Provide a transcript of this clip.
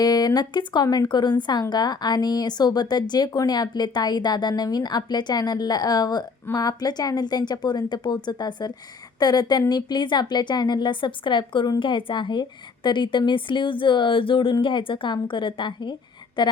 नक्कीच कॉमेंट करून सांगा. आणि सोबतच जे कोणी आपले ताई दादा नवीन आपल्या चॅनलला, आपलं चॅनल त्यांच्यापर्यंत पोहोचत असेल तर त्यांनी प्लीज आपल्या चॅनलला सबस्क्राईब करून घ्यायचं आहे. तर इथं मी स्लीव्ज जोडून घ्यायचं काम करत आहे. तर.